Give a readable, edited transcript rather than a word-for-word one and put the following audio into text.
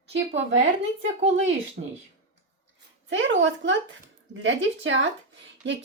Чи повернеться колишній? Цей розклад для дівчат, які